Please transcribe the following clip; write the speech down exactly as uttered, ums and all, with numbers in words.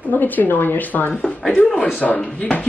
Look at you knowing your son. I do know my son. He, he